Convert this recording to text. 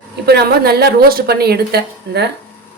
இப்போ நம்ம நல்லா ரோஸ்ட் பண்ணி எடுத்த இந்த